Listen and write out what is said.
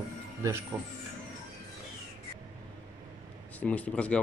Дэшку. Если мы с ним разговариваем.